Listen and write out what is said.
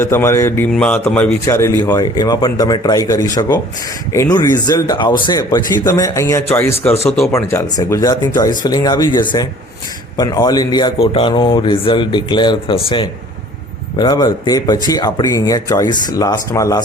તમારે ડીમમાં તમારે વિચારેલી હોય, એમાં પણ તમે ટ્રાય કરી શકો. એનું રિઝલ્ટ આવશે પછી તમે અહીંયા ચોઈસ કરશો તો પણ ચાલશે. ગુજરાતની ચોઈસ ફિલિંગ આવી જશે, પણ ઓલ ઇન્ડિયા કોટાનું રિઝલ્ટ ડિક્લેર થશે, બરાબર? તે પછી આપણી અહીંયા ચોઈસ લાસ્ટમાં લાસ્ટ.